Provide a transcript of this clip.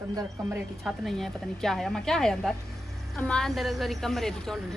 अंदर कमरे की छत नहीं है, पता नहीं क्या है। अम्मा क्या है अंदर? अम्मा अंदर कमरे की चोंड।